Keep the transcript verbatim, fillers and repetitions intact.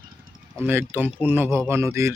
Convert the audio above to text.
আমি একদম পুনর্ভবা নদীর।